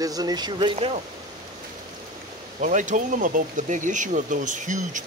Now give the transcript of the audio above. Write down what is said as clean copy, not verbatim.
Is an issue right now. Well, I told them about the big issue of those huge